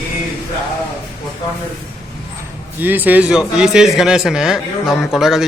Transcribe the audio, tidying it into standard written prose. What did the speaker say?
ಈ ಸೈಜ್ ಗಣೇಶನೇ ನಮ್ಮ ಕೊಳ್ಳೇಗಾಲದಲ್ಲಿ.